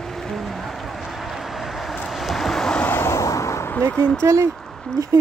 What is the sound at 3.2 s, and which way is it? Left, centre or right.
Vehicle, left.